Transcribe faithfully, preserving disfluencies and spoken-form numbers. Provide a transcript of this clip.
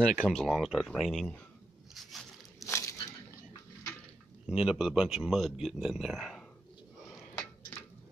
Then it comes along and starts raining. And you end up with a bunch of mud getting in there.